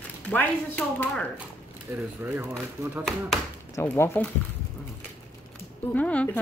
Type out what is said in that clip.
Why is it so hard? It is very hard. You want to touch that? It's a waffle. Ooh, Oh, okay.